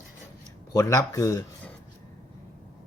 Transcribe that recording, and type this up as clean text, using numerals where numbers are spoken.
ผลลัพธ์คือ